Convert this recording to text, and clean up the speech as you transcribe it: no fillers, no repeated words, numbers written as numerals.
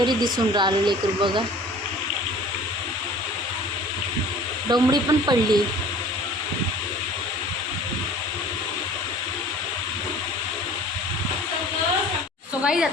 तरी दिसून राहिलं लेकरू बघा. डोंबरी पण पडली. So guys.